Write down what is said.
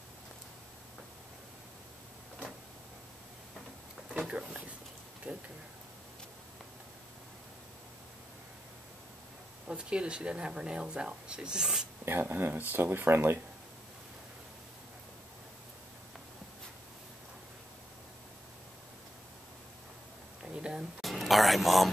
Good girl, Macy. Good girl. What's cute is she doesn't have her nails out. She's just... Yeah, I know. It's totally friendly. Are you done? All right, Mom.